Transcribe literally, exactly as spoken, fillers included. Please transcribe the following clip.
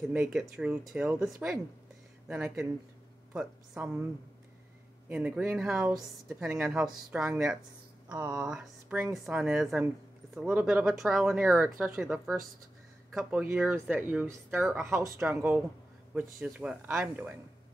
Can make it through till the spring. Then I can put some in the greenhouse, depending on how strong that uh, spring sun is. I'm, it's a little bit of a trial and error, especially the first couple years that you start a house jungle, which is what I'm doing.